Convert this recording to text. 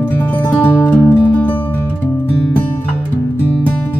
(no speech)